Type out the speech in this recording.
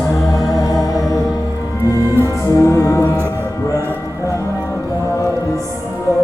Me too, grandma, love is slow.